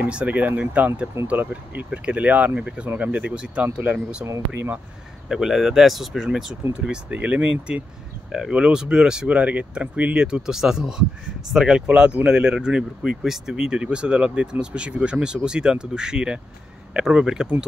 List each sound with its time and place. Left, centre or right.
0.0 s speech: centre
4.5 s speech: right
5.3 s speech: centre